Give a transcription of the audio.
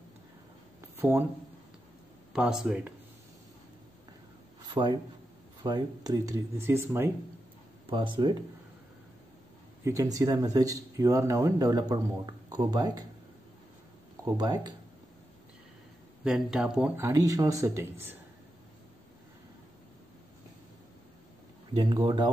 Phone password 5533. This is my password. You can see the message, you are now in developer mode. Go back, go back, then tap on additional settings, then go down.